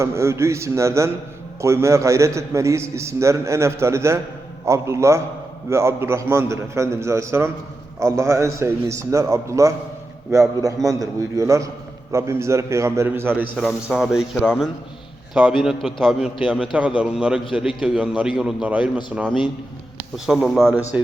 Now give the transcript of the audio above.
Övdüğü isimlerden koymaya gayret etmeliyiz. İsimlerin en eftali de Abdullah ve Abdurrahman'dır. Efendimiz Aleyhisselam Allah'a en sevimli isimler Abdullah ve Abdurrahman'dır buyuruyorlar. Rabbim bizlere Peygamberimiz Aleyhisselam'ın, sahabe-i kiramın, tabi'in ve tabi'in kıyamete kadar onlara güzellikle uyanların yolundan ayırmasın. Amin. Ve sallallahu aleyhi ve sellem.